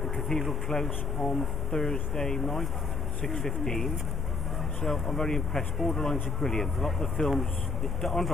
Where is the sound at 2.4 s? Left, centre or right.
Centre.